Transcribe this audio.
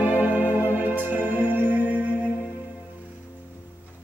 올 테니.